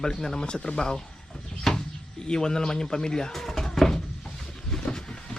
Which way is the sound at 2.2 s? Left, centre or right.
Centre.